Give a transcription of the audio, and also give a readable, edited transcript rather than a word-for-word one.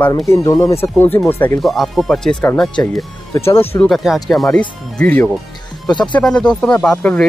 बारे में कि इन दोनों में से कौन सी मोटरसाइकिल को आपको परचेस करना चाहिए। तो चलो शुरू करते हैं आज की हमारी इस वीडियो को। तो सबसे पहले दोस्तों मैं बात करूँ।